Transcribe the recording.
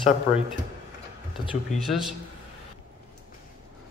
Separate the two pieces.